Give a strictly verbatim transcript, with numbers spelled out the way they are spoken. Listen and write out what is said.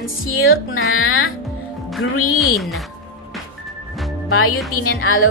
Silk na green. Biotin and aloe.